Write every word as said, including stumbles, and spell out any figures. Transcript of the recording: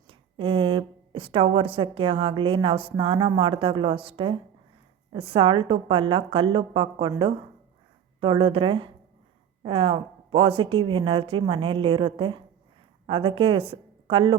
ಈ ಸ್ಟವ್ ಒರ್ಸೋಕ್ಕೆ ಆಗಲಿ, ನಾವು ಸ್ನಾನ ಮಾಡಿದಾಗಲೂ ಅಷ್ಟೇ, ಸಾಲ್ಟ್ ಉಪ್ಪಲ್ಲ, ಕಲ್ಲುಪ್ಪು ಹಾಕ್ಕೊಂಡು ತೊಳೆದ್ರೆ ಪಾಸಿಟಿವ್ ಎನರ್ಜಿ ಮನೆಯಲ್ಲಿರುತ್ತೆ. ಅದಕ್ಕೆ ಸ್ ಕಲ್ಲು.